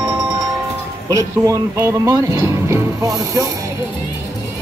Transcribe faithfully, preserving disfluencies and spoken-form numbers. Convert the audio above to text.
Well, it's one for the money, two for the show.